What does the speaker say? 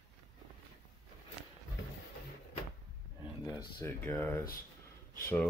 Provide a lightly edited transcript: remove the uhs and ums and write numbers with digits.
And that's it, guys. So